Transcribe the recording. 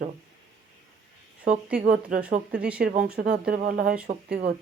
শক্তি গোত্র, শক্তি ঋষির বংশধরদের বলা হয় শক্তি গোত্র।